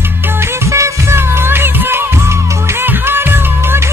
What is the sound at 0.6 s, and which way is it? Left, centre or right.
Music, right.